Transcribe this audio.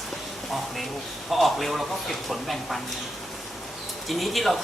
ออกเร็วพอออกเร็วเราก็เก็บผลแบ่งปันกัน ทีนี้ที่เรา